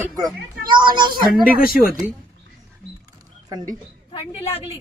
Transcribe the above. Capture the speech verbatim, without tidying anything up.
थंडी कशी होती? थंडी. थंडी लागली.